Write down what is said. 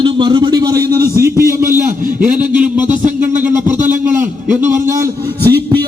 മറുപടി പറയുന്നത് CPM അല്ല, ഏതെങ്കിലും മതസംഘടനകളുടെ പ്രതലങ്ങളാണ് എന്ന് പറഞ്ഞാൽ CPM.